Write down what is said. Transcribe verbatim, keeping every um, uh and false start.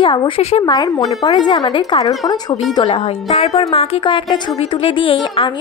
অবশেষে মায়ের মনে পড়ে যে আমাদের কারোর কোনো ছবিই তোলা হয়নি। তারপর মাকে কয়েকটা ছবি তুলে দিয়েই আমি।